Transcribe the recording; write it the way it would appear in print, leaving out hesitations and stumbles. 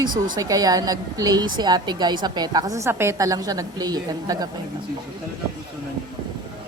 Yung susi, kaya nag-play si Ate Guy sa PETA. Kasi sa PETA lang siya nag-play eh. Taga PETA. Talagang gusto na niya.